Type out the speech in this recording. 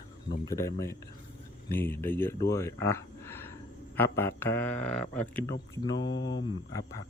นมจะได้ไม่ นี่ได้เยอะด้วยอ่ะ อาปากครับอ่ะกินนมกินนมอาปาก